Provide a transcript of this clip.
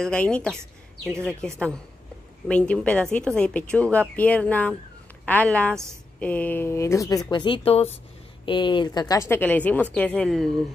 Gallinitas. Entonces aquí están 21 pedacitos, hay pechuga, pierna, alas, los pescuecitos, el cacaxte que le decimos que es el